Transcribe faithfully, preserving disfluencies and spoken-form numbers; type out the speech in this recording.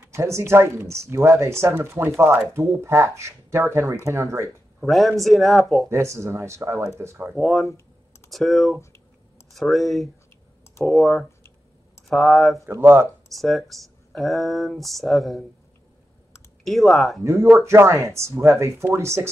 Tennessee Titans, you have a seven of twenty-five dual patch. Derrick Henry, Kenyan Drake. Ramsey and Apple. This is a nice card. I like this card. One, two, three, four, five. Good luck. Six, and seven. Eli. New York Giants, you have a forty-six.